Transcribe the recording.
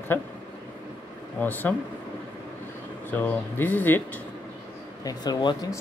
Awesome. So this is it. Thanks for watching.